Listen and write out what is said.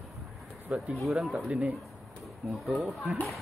Sebab tiga orang tak boleh naik motor.